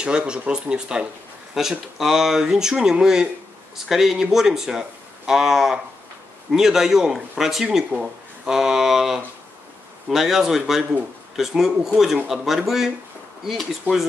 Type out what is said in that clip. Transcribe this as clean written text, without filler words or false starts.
Человек уже просто не встанет. Значит, в винчуне мы скорее не боремся, а не даем противнику навязывать борьбу. То есть мы уходим от борьбы и используем.